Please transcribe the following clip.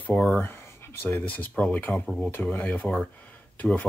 Say this is probably comparable to an AFR 205.